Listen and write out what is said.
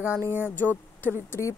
लगानी है, जो 3।